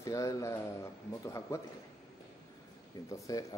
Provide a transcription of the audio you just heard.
De las motos acuáticas. Y entonces